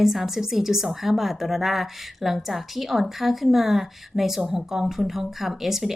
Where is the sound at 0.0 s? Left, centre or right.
Centre.